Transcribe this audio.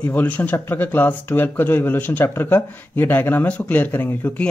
Evolution chapter का class 12 का जो इवोल्यूशन चैप्टर का ये डायग्राम है इसको क्लियर करेंगे, क्योंकि।